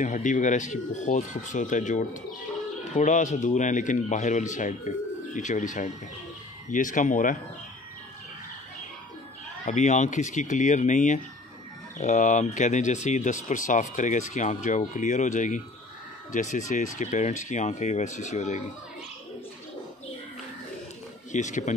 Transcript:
हड्डी वगैरह इसकी बहुत खूबसूरत है, जोड़ थोड़ा सा दूर है लेकिन बाहर वाली साइड पे, नीचे वाली साइड पे। ये इसका मोरा है। अभी आंख इसकी क्लियर नहीं है, कह दें जैसे ही 10 पर साफ़ करेगा इसकी आंख जो है वो क्लियर हो जाएगी, जैसे से इसके पेरेंट्स की आंख है वैसी सी हो जाएगी। ये इसके।